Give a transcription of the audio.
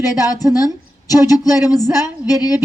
Müfredatının çocuklarımıza verilebilmesi.